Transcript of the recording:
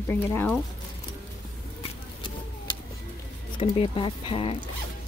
Bring it out. It's gonna be a backpack.